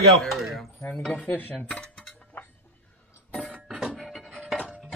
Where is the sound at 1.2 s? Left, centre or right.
Left.